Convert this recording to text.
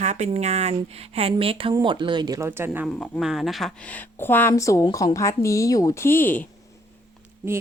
เป็นงาน handmade ทั้งหมดเลย เดี๋ยวเราจะนำออกมานะคะ ความสูงของพัดนี้อยู่ที่ นี่